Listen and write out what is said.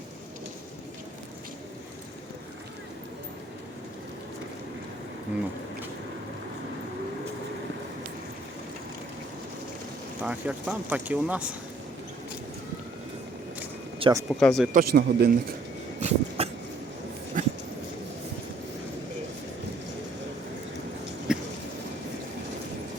Ну. Так як там, так і у нас. Час показує точно годинник.